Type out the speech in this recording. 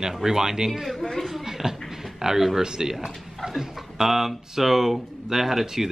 No, rewinding. I reversed it, yeah. So they had a 2.